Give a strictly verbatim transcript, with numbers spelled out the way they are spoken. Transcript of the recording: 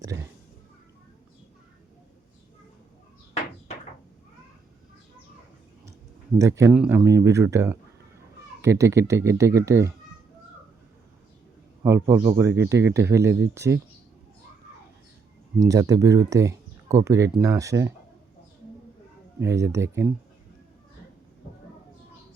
দেখেন আমি ভিডিওটা কেটে কেটে কেটে কেটে অল্প অল্প করে কেটে কেটে ফেলে দিচ্ছি, যাতে ভিডিওতে কপিরাইট না আসে। এই যে দেখেন।